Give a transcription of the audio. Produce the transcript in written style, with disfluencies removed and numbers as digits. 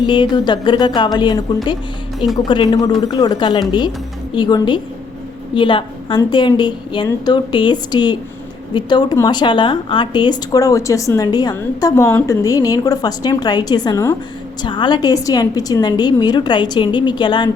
లేదు దగ్గరగా కావాలి అనుకుంటే ఇంకొక 2-3 ఉడుకులు ఉడకాలండి. ఇగోండి ఇలా అంతే అండి. ఎంతో టేస్టీ వితౌట్ మసాలా ఆ టేస్ట్ కూడా వచ్చేస్తుందండి. అంత బాగుంటుంది. నేను కూడా first time try చేశాను, చాలా టేస్టీ అనిపించిందండి. మీరు ట్రై చేయండి. మీకు ఎలా